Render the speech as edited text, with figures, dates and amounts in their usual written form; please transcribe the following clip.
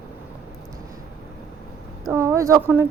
তো ওই যখন।